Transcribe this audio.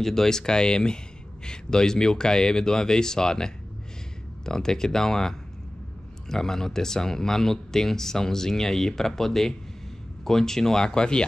De 2 km, 2000 km de uma vez só, né? Então tem que dar uma manutençãozinha aí para poder continuar com a viagem.